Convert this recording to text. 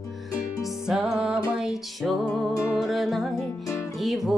В самой черной его.